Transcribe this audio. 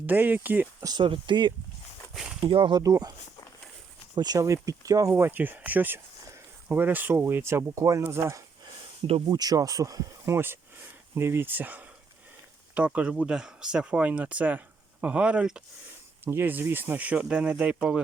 Деякі сорти ягоду почали підтягувати, щось вирисовується буквально за добу часу. Ось, дивіться. Також буде все файно, це Гарольд. Є, звісно, що де-не-де.